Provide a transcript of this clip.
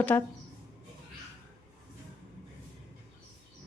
होतात.